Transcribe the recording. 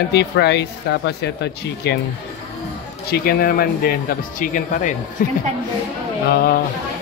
Anti-fries, tapos ito chicken. Chicken na naman din, tapos chicken pa rin. Chicken tender to eh. Oo.